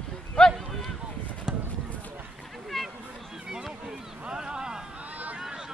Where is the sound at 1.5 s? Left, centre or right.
Centre.